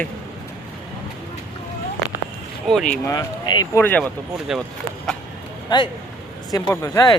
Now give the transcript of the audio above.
ওরে মা, এই পড়ে যাবো তো, পড়ে যাবো তো। এই সেম পড়বে, হ্যাঁ।